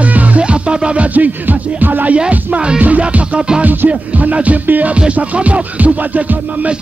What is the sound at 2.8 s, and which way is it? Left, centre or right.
Music, right.